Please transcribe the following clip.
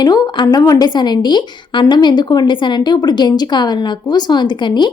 నేను అన్నం వండేసానండి. అన్నం ఎందుకు వండేసానంటే ఇప్పుడు గంజి కావాలి నాకు, సో అందుకని.